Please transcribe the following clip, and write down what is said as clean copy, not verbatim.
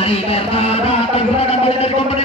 Datang gerakan balik dari komponen.